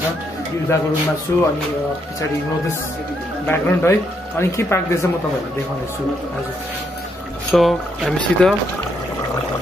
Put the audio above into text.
बिरुदाको रुममा छु अनि पछाडि no this background है। अनि के पाक्दैछ म तपाईँहरूलाई देखाउनेछु हजुर। सो हामीसित।